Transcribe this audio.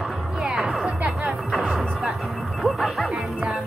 Yeah, click that notifications button and